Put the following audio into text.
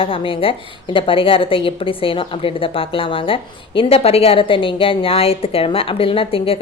அமையுங்க. இந்த பரிகாரத்தை எப்படி செய்யணும் அப்படின்றத பார்க்கலாம் வாங்க. இந்த பரிகாரத்தை நீங்கள் ஞாயிற்றுக்கிழமை அப்படி இல்லைன்னா திங்க.